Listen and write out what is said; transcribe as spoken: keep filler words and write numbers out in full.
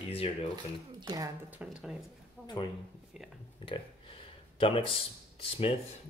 Easier to open. Yeah, the twenty twenty is twenty. Yeah. Okay. Dominic Smith.